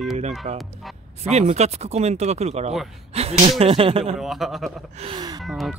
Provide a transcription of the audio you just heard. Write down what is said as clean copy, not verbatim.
いう、なんかすげえムカつくコメントが来るから。おい、めっちゃ嬉しいんだよ俺は。なんか。